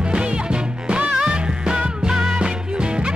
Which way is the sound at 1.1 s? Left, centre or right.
Right.